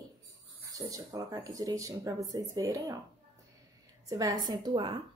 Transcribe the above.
Deixa eu colocar aqui direitinho pra vocês verem, ó. Você vai acentuar.